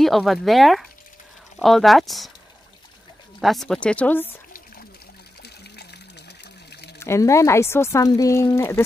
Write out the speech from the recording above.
Over there, all that's potatoes. And then I saw something, the